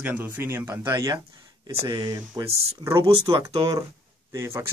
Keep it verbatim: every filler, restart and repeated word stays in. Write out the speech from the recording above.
Gandolfini en pantalla, ese pues robusto actor de facciones.